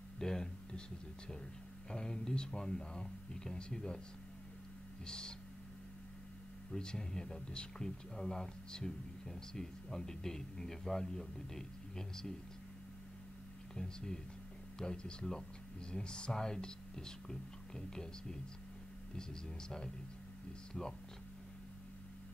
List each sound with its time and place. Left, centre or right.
0.2 s a sound: centre
1.9 s speech: centre
5.0 s speech: centre
6.7 s speech: centre
13.7 s speech: centre